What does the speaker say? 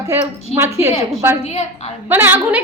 মাখিয়েছে দিয়ে আর মানে আগুনে।